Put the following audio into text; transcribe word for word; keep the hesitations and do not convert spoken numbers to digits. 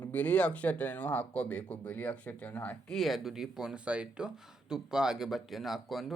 ಬಿಳಿ ಅಕ್ಷತೆಯನ್ನು ಹಾಕ್ಕೋಬೇಕು. ಬಿಳಿ ಅಕ್ಷತೆಯನ್ನು ಹಾಕಿ ಅದು ದೀಪವನ್ನು ಸಹ ಇಟ್ಟು ತುಪ್ಪ ಹಾಗೆ ಬತ್ತಿಯನ್ನು ಹಾಕ್ಕೊಂಡು.